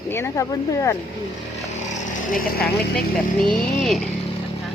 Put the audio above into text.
นี่นะคะเพื่อนๆ ในกระถางเล็กๆแบบนี้